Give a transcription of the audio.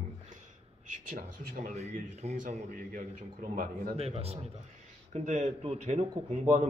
쉽진 않아. 솔직한 말로 이게 이제 동영상으로 얘기하기 좀 그런 말이긴 한데. 네, 맞습니다. 근데 또 대놓고 공부하는.